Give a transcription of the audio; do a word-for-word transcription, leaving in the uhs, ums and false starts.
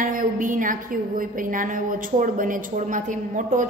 નાનું એવું બી નાખ્યું હોય, પછી નાનો એવો છોડ બને, છોડમાંથી મોટો.